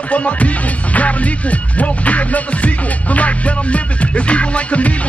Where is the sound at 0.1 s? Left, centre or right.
Left.